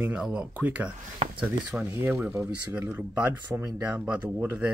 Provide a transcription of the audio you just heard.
A lot quicker. So this one here, we've obviously got a little bud forming down by the water there.